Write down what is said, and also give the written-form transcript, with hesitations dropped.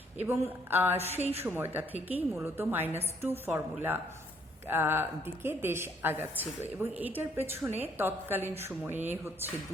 এবং সেই সময়টা থেকেই মূলত -2 ফর্মুলা দিকে দেশ আগাচ্ছিল। এবং এইটার পেছনে তৎকালীন সময়ে হচ্ছে